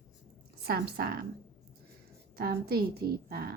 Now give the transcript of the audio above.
33 34 43